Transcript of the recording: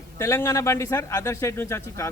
తెలంగాణ బండి sir, other state నుంచి వచ్చి.